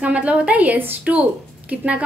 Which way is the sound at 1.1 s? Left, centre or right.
Right.